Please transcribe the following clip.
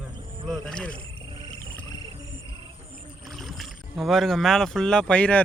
இவ்வளோ தண்ணி இருக்கு. இங்கே பாருங்க, மேலே ஃபுல்லாக பயிராக.